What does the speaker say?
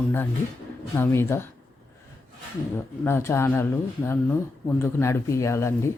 ఉండండి నా మీద. నా ఛానల్ నన్ను ముందుకు నడిపియాలండి.